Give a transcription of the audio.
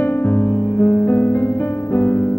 (no speech)